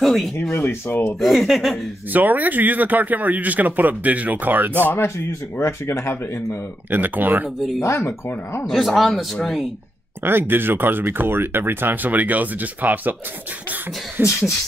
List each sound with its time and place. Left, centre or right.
0.0 s speech: centre
0.4 s speech: left
1.2 s speech: centre
2.1 s speech: right
4.8 s speech: left
6.9 s speech: right
7.8 s speech: left
8.6 s speech: centre
10.2 s speech: right
14.2 s speech: right